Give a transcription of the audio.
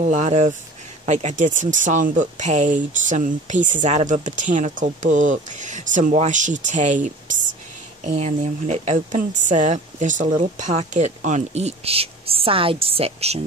A lot of, like I did some songbook page, some pieces out of a botanical book, some washi tapes. And then when it opens up, there's a little pocket on each side section.